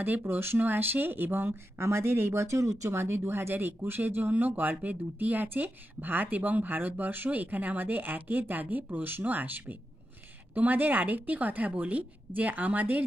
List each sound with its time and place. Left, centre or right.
0.0 s a woman's voice: right